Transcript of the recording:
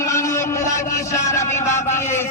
खुदा की शान अभी बाकी है।